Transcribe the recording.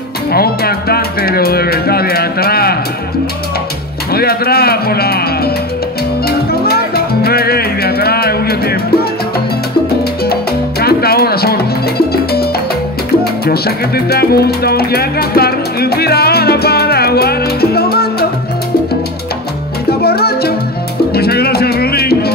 A un cantante de verdad, de atrás. No de atrás por la... No es gay, de atrás de mucho tiempo. Canta ahora solo. Yo sé que te gusta ya cantar y mira ahora para guardar. Tomando, está borracho. Muchas gracias, Rolín.